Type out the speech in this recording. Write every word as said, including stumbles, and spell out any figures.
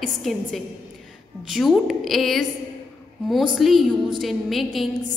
Skin से। Jute is mostly used in making.